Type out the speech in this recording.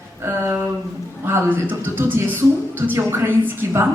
Галузі. Тобто тут є СУМ, тут є український банк.